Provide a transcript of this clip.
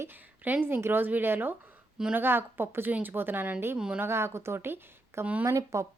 Friends, ఇంక ఈరోజు వీడియోలో మునగాకు పప్పు చూపించిపోతున్నానండి. మునగాకుతోటి కమ్మని పప్పు.